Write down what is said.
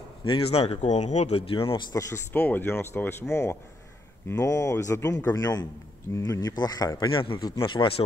Я не знаю, какого он года, 96-го, 98-го, но задумка в нем, ну, неплохая. Понятно, тут наш Вася.